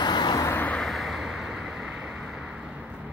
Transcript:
(no speech)